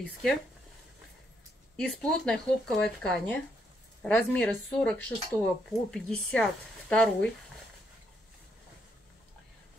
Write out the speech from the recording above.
Из плотной хлопковой ткани. Размеры с 46 по 52.